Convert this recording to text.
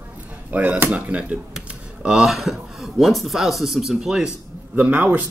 Oh yeah, that's not connected. Once the file system's in place, the malware